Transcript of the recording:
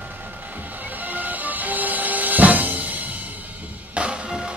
(no speech)